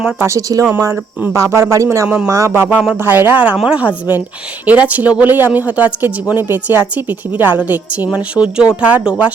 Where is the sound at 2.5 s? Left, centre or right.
Right.